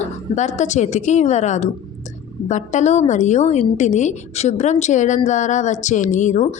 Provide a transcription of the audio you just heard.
భర్త చేతికి ఇవ్వరాదు. బట్టలు మరియు ఇంటిని శుభ్రం చేయడం ద్వారా వచ్చే నీరు.